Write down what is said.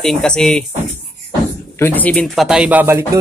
Kasi 27 pa tayo babalik doon.